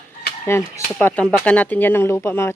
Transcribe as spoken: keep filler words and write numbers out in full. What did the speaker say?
Yan, so patambakan natin yan ng lupa, mga.